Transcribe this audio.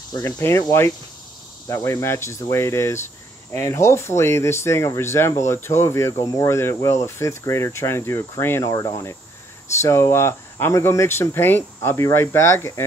We're going to paint it white. That way it matches the way it is. And hopefully this thing will resemble a tow vehicle more than it will a fifth grader trying to do a crayon art on it. So I'm going to go mix some paint. I'll be right back.